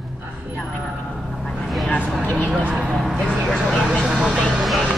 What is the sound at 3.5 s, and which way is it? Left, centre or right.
Vehicle, centre.